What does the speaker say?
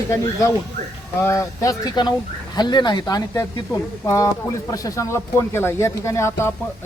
ठिकाणी जाऊन त्याच ठिकाणाहून हल्ले नाहीत आणि त्या तिथून पोलीस प्रशासनाला फोन केला. या ठिकाणी आता आपण.